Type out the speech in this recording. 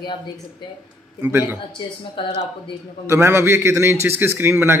आप देख सकते हैं बिल्कुल अच्छे इसमें कलर आपको देखने को। तो मैम अभी ये कितने इंच की स्क्रीन बना?